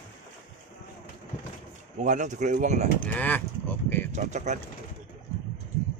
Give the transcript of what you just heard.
Wong ganteng digoleki wong lah. Nah, oke. Cocok kan.